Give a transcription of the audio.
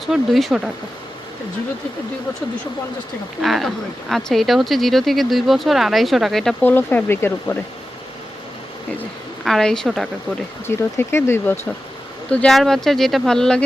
200 টাকা। 0 থেকে 2 বছর 250 টাকা। আচ্ছা, এটা হচ্ছে 0 থেকে 2 বছর 250 টাকা। এটা পোলো ফ্যাব্রিকের উপরে, এই যে 250 টাকা করে 0 থেকে 2 বছর। তো যার বাচ্চার যেটা ভালো লাগে।